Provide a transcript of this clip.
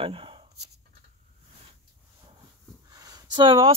So I've also